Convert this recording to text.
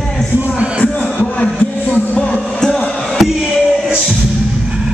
That's my cup, I guess I'm fucked up, bitch.